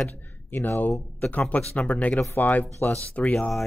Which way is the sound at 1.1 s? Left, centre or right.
Left.